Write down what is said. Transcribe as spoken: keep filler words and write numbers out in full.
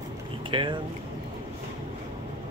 You can.